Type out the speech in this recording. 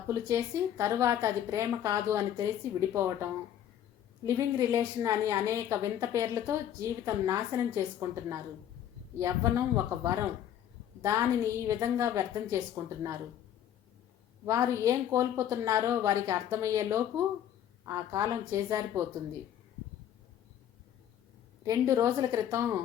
తప్పులు చేసి తరువాత అది ప్రేమ కాదు అని తెలిసి విడిపోవటం, లివింగ్ రిలేషన్ అని అనేక వింత పేర్లతో జీవితం నాశనం చేసుకుంటున్నారు. యవ్వనం ఒక వరం, దానిని ఈ విధంగా వ్యర్థం చేసుకుంటున్నారు. వారు ఏం కోల్పోతున్నారో వారికి అర్థమయ్యేలోపు ఆ కాలం చేజారిపోతుంది. 2 రోజుల క్రితం.